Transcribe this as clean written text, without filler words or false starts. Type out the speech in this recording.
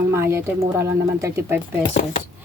Maya. Ito ay mura lang naman, 35 pesos.